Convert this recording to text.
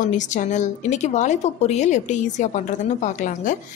News channel. இன்றைக்கி வாழைப்பூ பொரியல் எப்படி ஈஸியாக பண்ணுறதுன்னு பார்க்கலாங்க.